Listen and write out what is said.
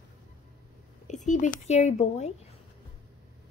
Is he a big scary boy?